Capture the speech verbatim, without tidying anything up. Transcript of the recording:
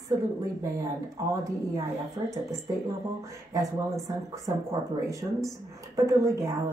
Absolutely banned all D E I efforts at the state level as well as some, some corporations, but the legality.